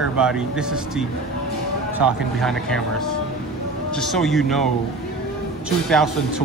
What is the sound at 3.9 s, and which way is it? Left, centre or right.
Speech, centre.